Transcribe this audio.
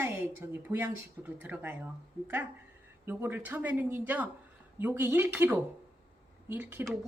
저기 보양식으로 들어가요. 그러니까 요거를 처음에는 이제 요게 1kg, 1kg고.